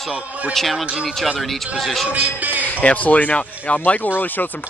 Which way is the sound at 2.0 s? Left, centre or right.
Right.